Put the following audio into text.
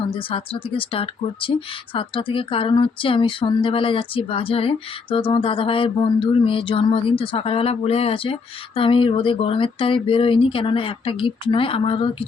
সন্ধ্যে 7টা থেকে স্টার্ট করছি। 7টা থেকে কারণ হচ্ছে আমি সন্ধেবেলা যাচ্ছি বাজারে। তো তোমার দাদাভাইয়ের বন্ধুর মেয়ের জন্মদিন, তো সকালবেলা বলে গেছে। তো আমি রোদে গরমের তারে বেরোইনি, কেননা একটা গিফট নয়, আমারও কিছু।